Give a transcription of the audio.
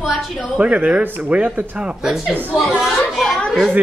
Watch it over. Look at there, it's way at the top. There's the